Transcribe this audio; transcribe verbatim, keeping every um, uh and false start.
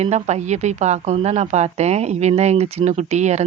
தான் பைய போய் பார்க்கவும் தான் நான் பார்த்தேன். இவன் தான் எங்கள் சின்ன குட்டி. இறந்து.